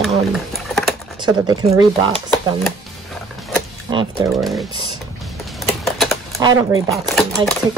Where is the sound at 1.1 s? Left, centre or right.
Centre.